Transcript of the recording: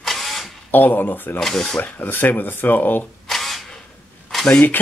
All or nothing, obviously. And the same with the throttle. Now you